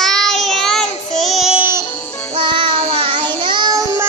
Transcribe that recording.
And see, wow, I know.